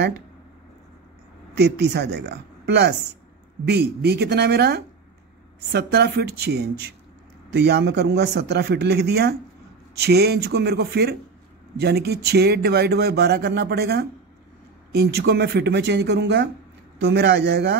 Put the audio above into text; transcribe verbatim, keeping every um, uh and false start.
तैतीस आ जाएगा, plus B, B कितना है मेरा सत्रह फीट छः इंच, तो यहाँ मैं करूँगा सत्रह फीट लिख दिया, छः इंच को मेरे को फिर यानी कि छः डिवाइड बाई बारह करना पड़ेगा, इंच को मैं फीट में चेंज करूँगा तो मेरा आ जाएगा।